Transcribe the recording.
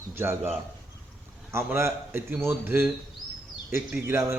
জায়গা। আমরা ইতিমধ্যে একটি গ্রামের।